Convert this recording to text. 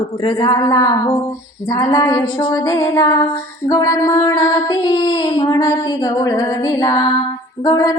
पुत्र झाला हो झाला यशोदेला. गवळण म्हणती म्हणती गवळणीला, गवळण.